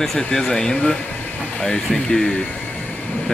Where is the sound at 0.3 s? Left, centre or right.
Centre.